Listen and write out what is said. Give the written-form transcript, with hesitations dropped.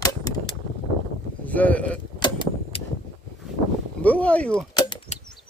Забиваю.